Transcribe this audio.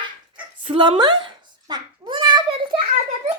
Sıla mı? Bak bunu arkadaşlar.